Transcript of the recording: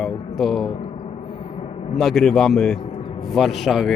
To nagrywamy w Warszawie.